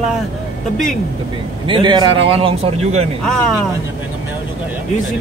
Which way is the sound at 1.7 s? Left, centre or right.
Centre.